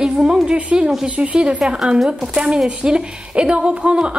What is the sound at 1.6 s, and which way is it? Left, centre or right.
Speech, centre.